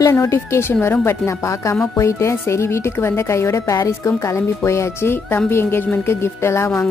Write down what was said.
Notification வரும், but நான் பார்க்காம போயிட்டேன். சரி, வீட்டுக்கு வந்த கையோட பாரிஸ்க்கும் கிளம்பி போயாச்சு. தம்பி என்கேஜ்மெண்ட்க்கு கிஃப்ட் எல்லாம் வாங்க.